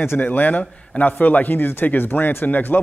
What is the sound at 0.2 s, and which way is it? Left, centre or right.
A man's voice, left.